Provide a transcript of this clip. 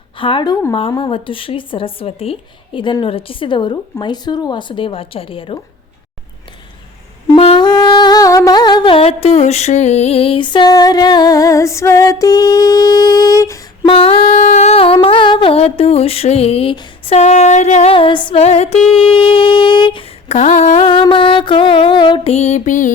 ಹಾಡು ಮಾಮವತು ಶ್ರೀ ಸರಸ್ವತಿ. ಇದನ್ನು ರಚಿಸಿದವರು ಮೈಸೂರು ವಾಸುದೇವಾಚಾರ್ಯರು. ಮಾಮವತು ಶ್ರೀ ಸರಸ್ವತಿ, ಮಾಮವತು ಶ್ರೀ ಸರಸ್ವತಿ, ಕಾಮಕೋಟಿ.